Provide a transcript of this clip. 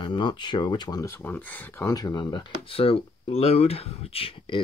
I'm not sure which one this wants. Can't remember. So load, which